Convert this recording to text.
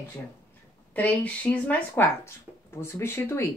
3x mais 4. Vou substituir.